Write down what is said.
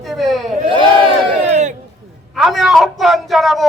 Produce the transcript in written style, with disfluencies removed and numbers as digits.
দিবে। আমি আহ্বান জানাবো।